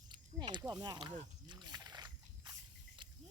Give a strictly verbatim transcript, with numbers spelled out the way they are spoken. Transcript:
แม่งความลาวเฮ้ย